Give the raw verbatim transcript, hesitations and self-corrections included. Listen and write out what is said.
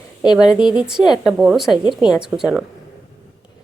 এবারে দিয়ে দিচ্ছি একটা বড় সাইজের পেঁয়াজ কুচানো।